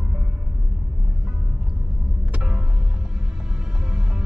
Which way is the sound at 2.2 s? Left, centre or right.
Centre.